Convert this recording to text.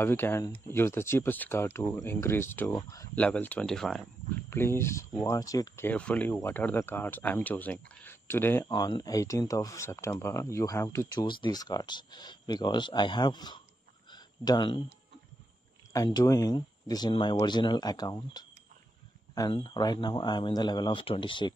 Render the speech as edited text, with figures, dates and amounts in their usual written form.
How we can use the cheapest card to increase to level 25. Please watch it carefully what are the cards I am choosing. Today on 18th of September you have to choose these cards because I have done and doing this in my original account, and right now I am in the level of 26.